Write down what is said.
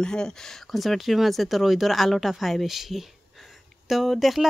কনজারভেটরির মাঝে তো রইদর আলোটা পায় বেশি। তো দেখলা।